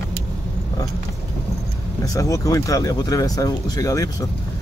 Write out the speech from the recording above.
Ó, essa rua que eu vou entrar ali, eu vou atravessar, eu vou chegar ali, pessoal.